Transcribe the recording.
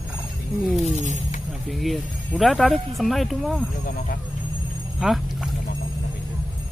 Nah pinggir. Udah tarik kena itu mah. Lu gak makan? Hah? Gak makan, kena pinggir.